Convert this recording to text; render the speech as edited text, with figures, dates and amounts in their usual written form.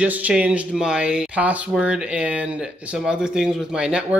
Just changed my password and some other things with my network.